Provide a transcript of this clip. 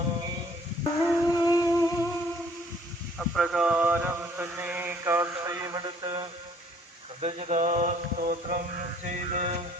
വാങ്ങി. അപ്രകാരം തന്നെ കാസയുമെടുത്ത് കൃതജ്ഞതാ സ്തോത്രം ചെയ്ത്.